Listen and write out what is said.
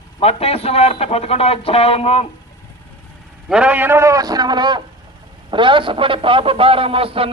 మత్తయి సువార్త 11వ అధ్యాయము 28వ వచనములో, ప్రయాసపడి పాప భారం మోస్తున్న.